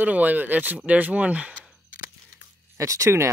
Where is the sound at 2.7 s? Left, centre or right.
Right.